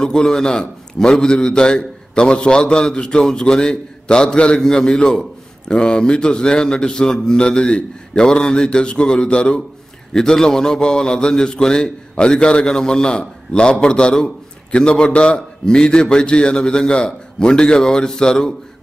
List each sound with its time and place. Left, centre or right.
0.0 s a man's voice: centre